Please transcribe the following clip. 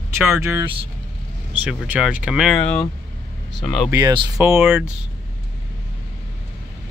Chargers, supercharged Camaro, some OBS Fords.